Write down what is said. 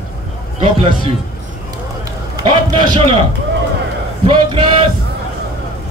God bless you. Up national. Progress.